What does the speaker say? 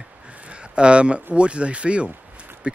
What do they feel?